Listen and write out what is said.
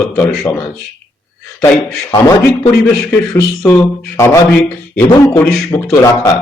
বৃহত্তর সমাজ। তাই সামাজিক পরিবেশকে সুস্থ, স্বাভাবিক এবং কলুষমুক্ত রাখা।